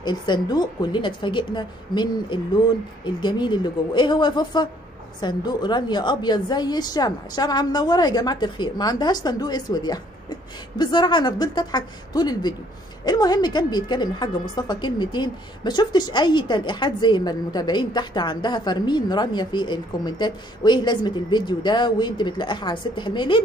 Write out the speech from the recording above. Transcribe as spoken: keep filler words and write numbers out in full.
الصندوق كلنا اتفاجئنا من اللون الجميل اللي جوه. إيه هو يا فوفا؟ صندوق رانيا أبيض زي الشمع، شمعة منورة يا جماعة الخير، ما عندهاش صندوق أسود يعني. بصراحة أنا فضلت اضحك طول الفيديو. المهم كان بيتكلم الحاج مصطفى كلمتين، ما شفتش اي تلقيحات زي ما المتابعين تحت عندها فرمين رانيا في الكومنتات، وإيه لازمه الفيديو ده، وانت بتلقحي على الست حلميه ليه؟